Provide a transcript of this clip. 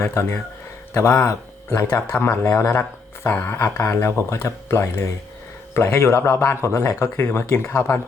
ตอนเนี้ยแต่ว่าหลังจากทำหมันแล้วนะรักษาอาการแล้วผมก็จะปล่อยเลย ปล่อยให้อยู่รอบๆบ้านผมนั่นแหละก็คือมากินข้าวบ้าน